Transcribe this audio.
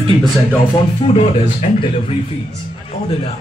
50% off on food orders and delivery fees. Order now.